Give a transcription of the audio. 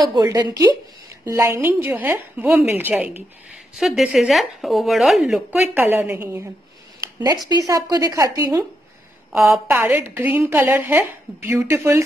और गोल्डन की लाइनिंग जो है वो मिल जाएगी। So this is an overall look, कोई कलर नहीं है। नेक्स्ट पीस आपको दिखाती हूँ, parrot green colour है, ब्यूटीफुल।